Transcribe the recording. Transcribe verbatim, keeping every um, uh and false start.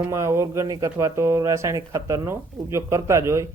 Organic અથવા તો રાસાયણિક ખાતરનો ઉપયોગ કરતા જ હોય.